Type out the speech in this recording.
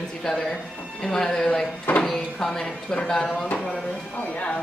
Each other in one of their like 20 comment Twitter battles or whatever. Oh yeah.